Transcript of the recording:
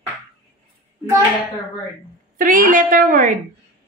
Three-letter word. Three-letter word.